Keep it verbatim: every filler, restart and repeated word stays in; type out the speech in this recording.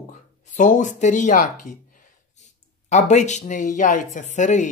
Соус терияки. Обычные яйца сырые.